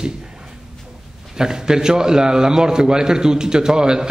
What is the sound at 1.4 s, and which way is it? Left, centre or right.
A man's voice, right.